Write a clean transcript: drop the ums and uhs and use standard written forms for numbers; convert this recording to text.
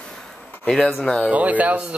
He doesn't know. Only thousands.